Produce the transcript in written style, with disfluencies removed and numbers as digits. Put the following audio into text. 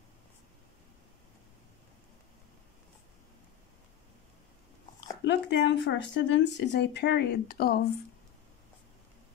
Lockdown for students is a period of.